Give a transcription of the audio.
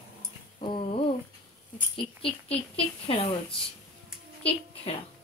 ଓ kick kick kick kick ଖେଳ ହେଉଛି, kick ଖେଳ।